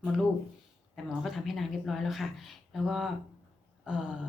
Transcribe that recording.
มดลูก แต่หมอก็ทำให้นางเรียบร้อยแล้วค่ะ แล้วก็